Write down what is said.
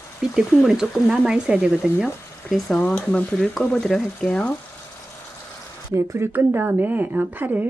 밑에 국물은 조금 남아 있어야 되거든요. 그래서 한번 불을 꺼보도록 할게요. 네, 불을 끈 다음에 파를